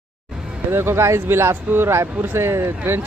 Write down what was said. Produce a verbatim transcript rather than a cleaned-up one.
ये देखो गाइस, बिलासपुर रायपुर से ट्रेन।